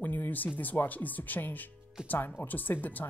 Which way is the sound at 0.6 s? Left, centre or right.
Left.